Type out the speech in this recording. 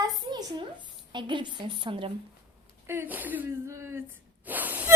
Sizin yaşınız? Gripsiniz sanırım. Evet, kırmızı, evet.